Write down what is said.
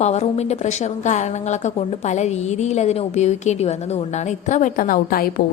Power റൂമിന്റെ പ്രഷറും കാരണങ്ങളൊക്കെ കൊണ്ട് പല രീതിയിൽ അതിനെ ഉപയോഗിക്കേണ്ടി വന്നതുകൊണ്ടാണ് ഇത്ര പെട്ടെന്ന് ഔട്ടായി.